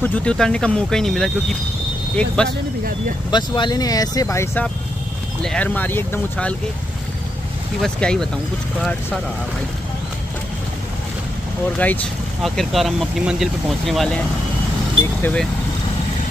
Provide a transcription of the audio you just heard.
जूते उतारने का मौका ही नहीं मिला क्योंकि एक बस वाले ने ऐसे भाई साहब लहर मारी एकदम उछाल के कि बस क्या ही बताऊँ, कुछ काट सा रहा भाई। और गाइज आखिरकार हम अपनी मंजिल पे पहुँचने वाले हैं देखते हुए।